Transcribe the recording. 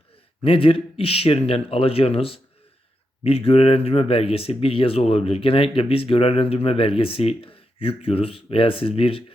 Nedir? İş yerinden alacağınız bir görevlendirme belgesi, bir yazı olabilir. Genellikle biz görevlendirme belgesi yüklüyoruz veya siz bir